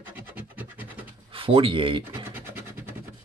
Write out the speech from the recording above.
48.